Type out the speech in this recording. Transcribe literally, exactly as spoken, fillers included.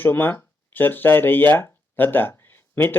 ચર્ચાઈ રહ્યા હતા. મિત્રો.